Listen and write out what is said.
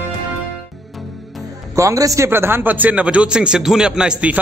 कांग्रेस के प्रधान पद से नवजोत सिंह सिद्धू ने अपना इस्तीफा।